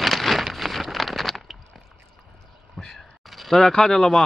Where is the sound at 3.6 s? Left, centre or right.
Centre.